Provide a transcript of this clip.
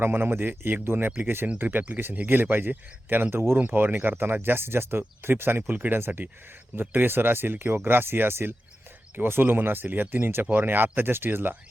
प्रमाणामध्ये एक दोन application, drip application हे गेले पाहिजे. त्यानंतर वरून फवारणी करताना जास्तीत जास्त थ्रिप्स आणि फुलकिड्यांसाठी तुमचं ट्रेसर असेल किंवा ग्रासी असेल किंवा सोलोमन असेल, या तिन्हींच्या फवारणी आत्ताच्या स्टेजला.